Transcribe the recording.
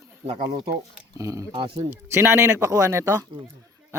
Nakaluto. Asim. Si nanay nagpakuha nito?